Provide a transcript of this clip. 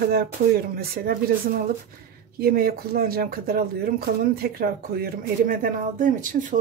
Kadar koyuyorum mesela. Birazını alıp yemeğe kullanacağım kadar alıyorum. Kalanını tekrar koyuyorum. Erimeden aldığım için.